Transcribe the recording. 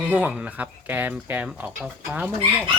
ม่วงๆนะครับ แกมแกมออกฟ้าๆม่วงๆ